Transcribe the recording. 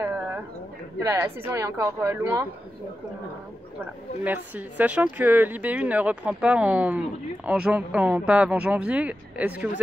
Voilà, la saison est encore loin. Donc, voilà. Merci. Sachant que l'IBU ne reprend pas pas avant janvier, est-ce que vous